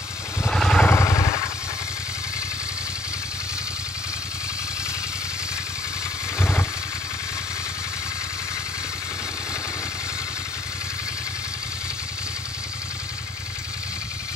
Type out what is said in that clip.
(no speech)